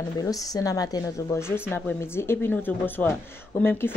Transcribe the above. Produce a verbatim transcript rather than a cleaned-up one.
Nou belo, si se nan maten nou di bonjou, si nan apremidi, epi nou di bonswa. Ou menm ki.